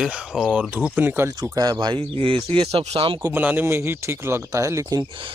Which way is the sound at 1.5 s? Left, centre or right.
Right.